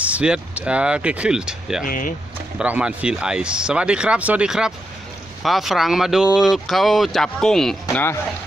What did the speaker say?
Wird gekühlt, ja. Braucht man viel Eis. สวัสดีครับ สวัสดีครับ พาฝรั่งมาดูเขาจับกุ้งนะ